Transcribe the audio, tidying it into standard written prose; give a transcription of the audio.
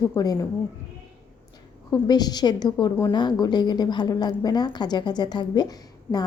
করে নেব। খুব বেশি সেদ্ধ করব না, গলে গেলে ভালো লাগবে না, খাজা খাজা থাকবে। না।